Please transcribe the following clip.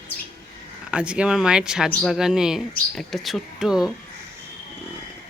আজকে আমার মায়ের ছাদ বাগানে একটা ছোট্ট।